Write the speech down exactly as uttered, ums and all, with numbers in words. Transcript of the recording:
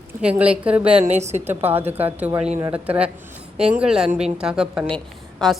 எங்களை கிருபை நேசித்து பாதுகாத்து வழி நடத்துகிற எங்கள் அன்பின் தகப்பனே.